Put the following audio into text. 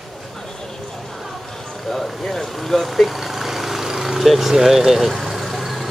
Yeah, we got pick. Checks.